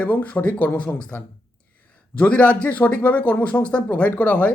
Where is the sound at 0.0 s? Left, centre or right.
Left.